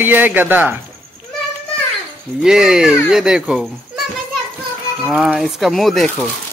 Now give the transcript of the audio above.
ये है गधा, ये देखो, हाँ इसका मुंह देखो।